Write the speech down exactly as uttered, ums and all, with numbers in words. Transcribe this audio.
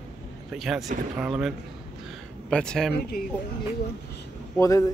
But you can't see the Parliament. But um, How do you got new ones? Well, the,